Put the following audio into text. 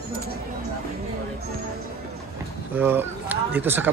So, dito sa